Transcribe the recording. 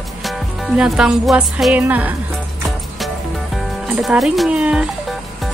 Binatang buas hyena. Ada taringnya.